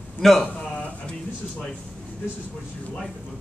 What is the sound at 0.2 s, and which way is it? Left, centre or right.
Speech, centre.